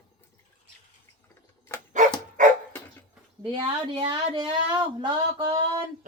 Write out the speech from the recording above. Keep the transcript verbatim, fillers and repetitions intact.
เดี๋ยวเดี๋ยวเดี๋ยวรอก่อน